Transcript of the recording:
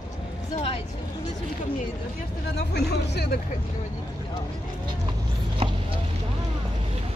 Зайчик, ты зачем ко мне идешь? Я ж тебя на фоне машинок хочу, а не тебя.